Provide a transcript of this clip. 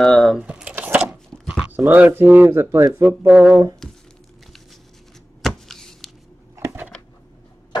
Some other teams that play football.